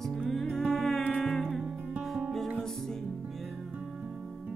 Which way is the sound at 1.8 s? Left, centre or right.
Right.